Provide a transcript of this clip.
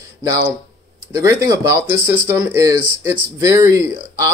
Now, the great thing about this system is it's very